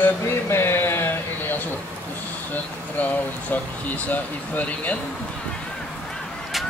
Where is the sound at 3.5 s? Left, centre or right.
Left.